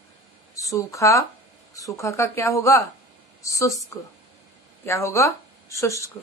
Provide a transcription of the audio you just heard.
सूखा, सूखा का क्या होगा? शुष्क। क्या होगा? शुष्क।